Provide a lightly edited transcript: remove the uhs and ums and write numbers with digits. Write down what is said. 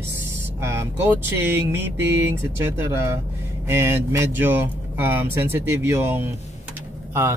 Coaching, meetings, etc. And medyo sensitive yung